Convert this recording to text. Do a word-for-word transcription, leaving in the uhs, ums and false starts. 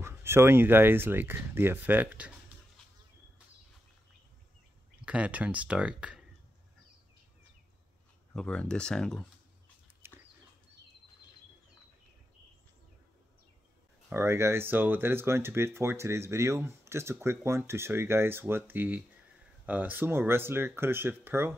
Showing you guys like the effect. It kind of turns dark over on this angle. Alright guys, so that is going to be it for today's video. Just a quick one to show you guys what the uh, Sumo Wrestler Color Shift Pearl.